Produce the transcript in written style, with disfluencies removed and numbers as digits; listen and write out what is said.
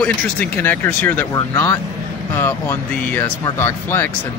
Interesting connectors here that were not on the SmartDock Flex, and